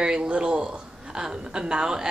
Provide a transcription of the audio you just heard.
Very little amount.